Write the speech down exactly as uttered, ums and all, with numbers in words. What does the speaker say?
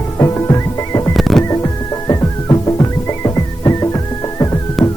(no speech)